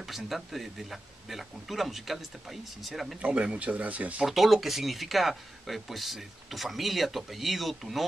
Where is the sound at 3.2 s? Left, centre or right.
Right.